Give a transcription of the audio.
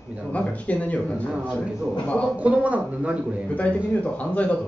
みたいな。なんか危険な匂いを感じたんですよね。あるけど、まあ子供はなんか何これ。具体的に言うと犯罪だと。